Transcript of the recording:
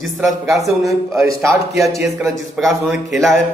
जिस तरह प्रकार से उन्होंने स्टार्ट किया चेस करना, जिस प्रकार से उन्होंने खेला है।